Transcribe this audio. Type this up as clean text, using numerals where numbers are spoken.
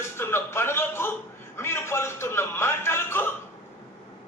చేస్తున్న పనులకు, మీరు పలుకుతున్న మాటలకు.